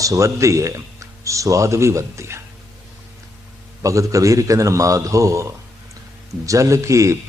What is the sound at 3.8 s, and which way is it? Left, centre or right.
Speech, right.